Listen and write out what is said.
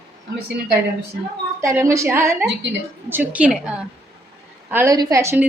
Machine, tailor machine. Tailor machine, ആ തന്നെ. ജുക്കിന്റെ. ജുക്കിന്. ആ ആളൊരു ഫാഷൻ.